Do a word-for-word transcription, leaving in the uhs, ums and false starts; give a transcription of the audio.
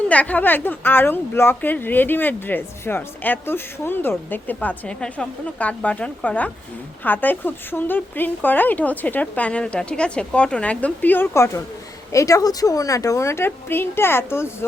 দেখাবো একদম আড়ং ব্লকের readymade dress viewers, এত সুন্দর দেখতে পাচ্ছেন। এখানে সম্পূর্ণ কাট বাটন করা, হাতায় খুব সুন্দর প্রিন্ট করা। এটা হচ্ছে এটার প্যানেলটা, ঠিক আছে? কটন, একদম পিওর কটন। এটা হচ্ছে ওড়নাটা, ওড়নাটার প্রিন্টটা এত।